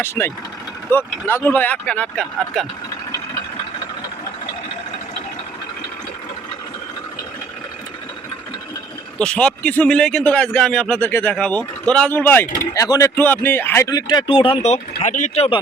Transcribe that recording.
নাই। তো নাজমুল ভাই আটকান আটকান আটকান। তো সব কিছু মিলেই কিন্তু আজকে আমি আপনাদেরকে দেখাবো। তো নাজমুল ভাই এখন একটু আপনি হাইড্রোলিকটা একটু উঠান, তো হাইড্রোলিকটা উঠান।